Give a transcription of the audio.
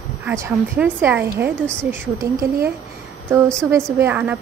आज हम फिर से आए हैं दूसरी शूटिंग के लिए। तो सुबह सुबह आना।